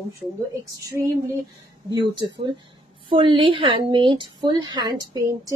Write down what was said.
সুন্দর, extremely beautiful, fully handmade, full hand painted.